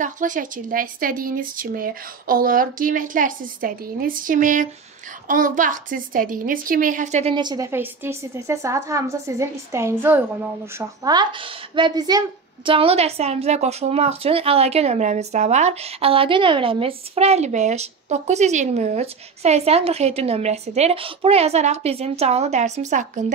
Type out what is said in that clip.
İzahlı şəkildə istədiyiniz kimi olur, qiymətlər siz istədiyiniz kimi, vaxt siz istədiyiniz kimi, həftədə neçə dəfə istəyirsiniz, neçə saat, hamısı sizin istəyinizə uyğun olur uşaqlar. Və bizim canlı dərslərimizə qoşulmaq üçün əlaqə nömrəmiz də var. Əlaqə nömrəmiz 055 923 80 47 nömrəsidir. Buraya yazaraq bizim canlı dərsimiz haqqında.